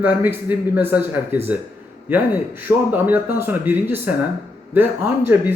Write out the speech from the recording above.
Vermek istediğim bir mesaj herkese. Yani şu anda ameliyattan sonra birinci senen ve anca biz